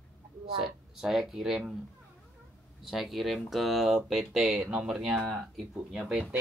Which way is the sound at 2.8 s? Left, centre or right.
Centre.